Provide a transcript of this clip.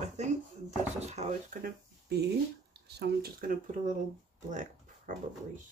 I think this is how it's gonna be. So I'm just gonna put a little black probably.